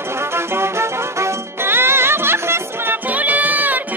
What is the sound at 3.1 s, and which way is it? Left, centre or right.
Music, right.